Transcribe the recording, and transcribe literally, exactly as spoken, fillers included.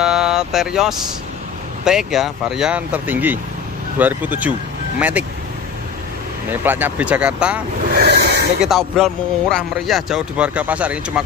Terios T X ya, varian tertinggi dua ribu tujuh Matic. Ini platnya B Jakarta. Ini kita obrol murah meriah, jauh di harga pasar. Ini cuma